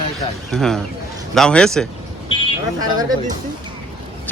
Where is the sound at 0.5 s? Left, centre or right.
Centre.